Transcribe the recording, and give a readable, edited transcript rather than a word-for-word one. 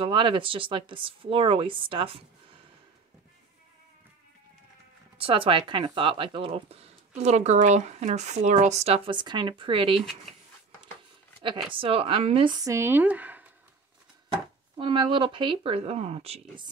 A lot of it's just like this floral-y stuff. So that's why I kind of thought like the little girl and her floral stuff was kind of pretty. Okay, so I'm missing one of my little papers. Oh, jeez.